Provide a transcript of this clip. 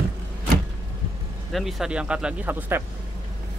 Dan bisa diangkat lagi satu step.